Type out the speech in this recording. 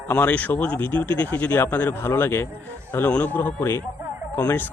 আমার এই সবুজ ভিডিওটি দেখে যদি আপনাদের ভালো লাগে তাহলে অনুগ্রহ করে কমেন্টস।